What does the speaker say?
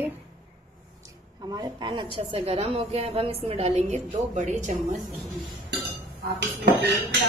हमारे पैन अच्छा से गर्म हो गया। अब हम इसमें डालेंगे 2 बड़े चम्मच घी। आप इसमें तेल भी।